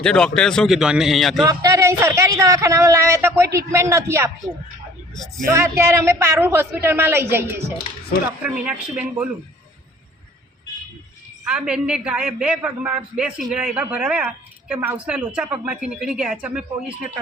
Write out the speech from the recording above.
જે ડૉક્ટરે શું કીધું અહીંયાથી? ડૉક્ટરે અહીં સરકારી દવાખાનામાં લાવે તો કોઈ ટ્રીટમેન્ટ નથી આપતું, તો અત્યારે અમે પારુલ હોસ્પિટલમાં લઈ જઈએ છીએ. હું ડૉક્ટર મીનાક્ષીબેન બોલું. આ બેનને ગાયે બે પગમાં બે શિંગડા એવા ભરાવ્યા કે માઉસના લોચા પગમાંથી નીકળી ગયા છે. અમે પોલીસને.